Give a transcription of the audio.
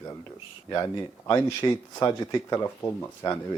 ilerliyoruz. Yani aynı şey sadece tek taraflı olmaz. Yani evet.